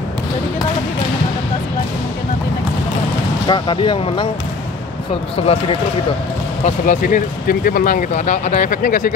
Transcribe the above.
Jadi kita lebih banyak adaptasi lagi mungkin nanti next ke depannya. Kak, tadi yang menang sebelah sini terus gitu. Pas sebelah sini tim-tim menang gitu. Ada efeknya nggak sih, Kak?